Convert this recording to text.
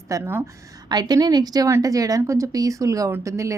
అయితేనే next day వంట చేయడానికి కొంచెం పీస్ఫుల్గా ఉంటుంది.